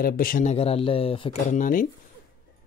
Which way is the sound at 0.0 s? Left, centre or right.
Left.